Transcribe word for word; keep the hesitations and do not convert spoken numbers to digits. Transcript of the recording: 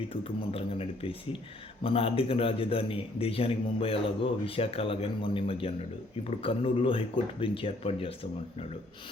తూతు మంత్రంగా నడిపేసి మన ఆర్థిక రాజధాని దేశానికి ముంబై ఎలాగో విశాఖ అలాగని మొన్న ఈ మధ్య అన్నాడు. ఇప్పుడు కర్నూలులో high court bench ఏర్పాటు చేస్తామంటున్నాడు.